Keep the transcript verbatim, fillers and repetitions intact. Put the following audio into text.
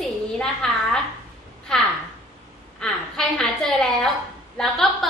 สีนี้นะคะ ค่ะ อ่าใครหาเจอแล้ว แล้วก็เปิ